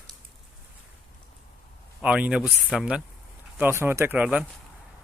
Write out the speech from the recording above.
Yine bu sistemden. Daha sonra tekrardan.